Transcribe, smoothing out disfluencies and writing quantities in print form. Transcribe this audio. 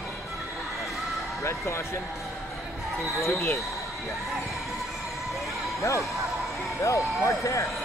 Red caution. Two blue. Two blue. Yeah. No. No. Parterre.